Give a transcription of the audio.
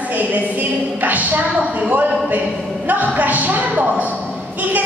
Y decir, callamos de golpe, nos callamos. Y que